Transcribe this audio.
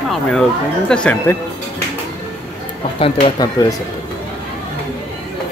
Más o menos decente. Bastante, bastante decente.